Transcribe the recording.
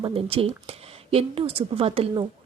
సంబంధించి ఎన్నో శుభవార్తలను.